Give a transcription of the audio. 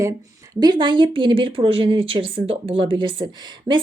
Birden yepyeni bir projenin içerisinde bulabilirsin.